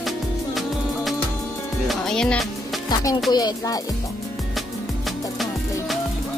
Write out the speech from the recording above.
Oh, ayan na. Sa akin, kuya, lahat ito. Tatlong plate.